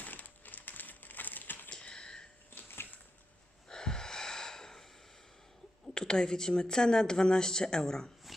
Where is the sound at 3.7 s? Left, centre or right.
Centre.